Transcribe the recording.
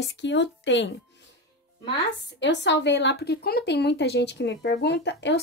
Que eu tenho. Mas eu salvei lá porque como tem muita gente que me pergunta, eu